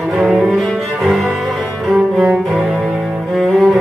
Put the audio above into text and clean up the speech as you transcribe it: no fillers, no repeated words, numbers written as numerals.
(no speech)